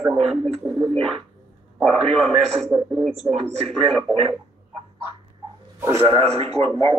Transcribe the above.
Ljudi su bili aprila meseca prilično disciplinovani, za razliku od marta.